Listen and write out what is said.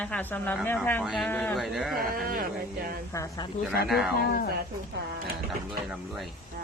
ค่ะสำหรับแนวทาง ขอให้ ค่ะ รวยๆเด้อให้รวยๆ อาจารย์ ค่ะสาธุ พิจารณาเอา สาธุค่ะ สาธุค่ะ ร่ำรวยร่ำรวย